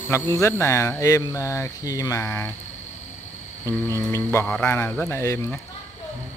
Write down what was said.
Nó cũng rất là êm, khi mà mình bỏ ra là rất là êm nhé.